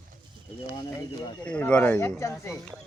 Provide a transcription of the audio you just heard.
এইবার আইব।